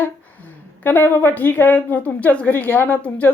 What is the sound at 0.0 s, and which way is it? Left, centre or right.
A woman's voice, centre.